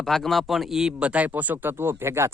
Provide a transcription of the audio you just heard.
ભાગમાં પણ એ બધાય પોષક તત્વો ભેગા.